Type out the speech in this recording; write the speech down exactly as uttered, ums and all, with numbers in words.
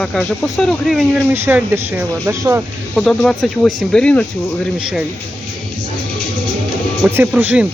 Каже, по сорок гривень вермішель дешево. Да що, по до двадцять вісім, бери на цю вермішель. Оце пружинки.